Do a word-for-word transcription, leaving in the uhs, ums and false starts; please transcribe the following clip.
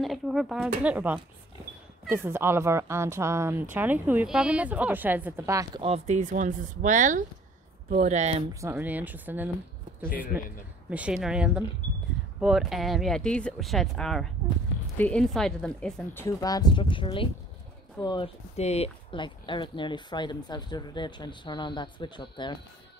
Everywhere bar the litter box. This is Oliver and um, Charlie, who you've probably met before. Other sheds at the back of these ones as well, but um, it's not really interested in them. There's just ma- Machinery in them. Machinery in them. But um, yeah, these sheds are, the inside of them isn't too bad structurally, but they, like Eric nearly fried himself the other day trying to turn on that switch up there.